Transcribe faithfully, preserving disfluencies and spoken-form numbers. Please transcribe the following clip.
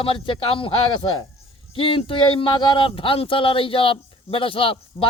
মারছে, কাম হয়ে গেছে। কিন্তু এই মাগার আর ধান চালার এই যারা বেটা সালা।